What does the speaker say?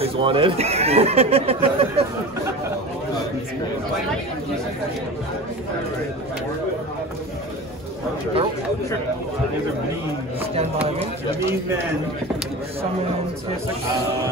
Wanted. Stand by. Mean man. Summon TSX.